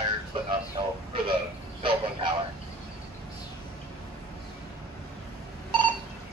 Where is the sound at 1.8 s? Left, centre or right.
Centre.